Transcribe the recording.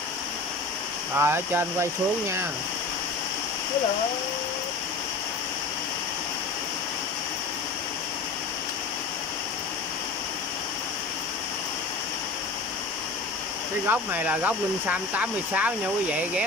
Rồi ở trên quay xuống nha. Hello. Cái gốc này là gốc linh sam 86 nha quý vị, ghé.